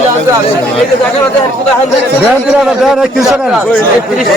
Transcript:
দেন 3000 দেন, 3100 নেন।